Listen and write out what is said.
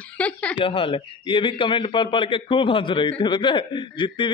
क्या हाल है? ये भी कमेंट पढ़ पढ़ के खूब हंस रही थी, पता है? जितनी।